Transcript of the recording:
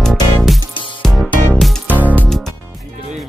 Increíble.